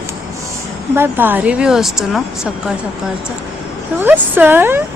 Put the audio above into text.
Bye, भारी view असतो ना सकाळ सकाळचा. सर.